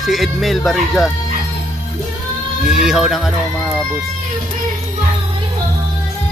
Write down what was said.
Si Edmel Barriga. Iihaw ng ano mga boss.